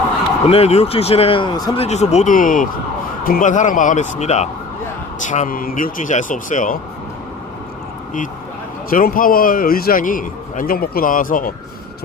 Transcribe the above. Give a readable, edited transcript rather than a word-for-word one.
오늘 뉴욕 증시는 3대 지수 모두 동반 하락 마감했습니다. 참 뉴욕 증시 알 수 없어요. 이 제롬 파월 의장이 안경 벗고 나와서.